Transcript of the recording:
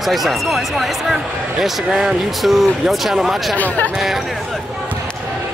Say something. It's going on Instagram. Instagram, YouTube, your channel, my channel, man.